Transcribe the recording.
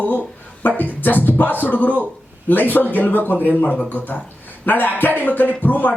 But just pass ಹುಡುಗರು ಲೈಫಲ್ಲಿ ಗೆಲ್ಲಬೇಕು ಅಂದ್ರೆ ಏನು ಮಾಡ್ಬೇಕು ಗೊತ್ತಾ? ನಾಳೆ ಅಕಾಡೆಮಿಕಲಿ ಪ್ರೂವ್ ಮಾಡಿ.